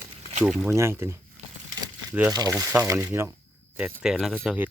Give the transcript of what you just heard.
จูมบ่ใหญ่ตัวนี้ เหลือเขาเอาของเช้านี่พี่น้อง แตกแตนแล้วก็เจ้าเฮ็ด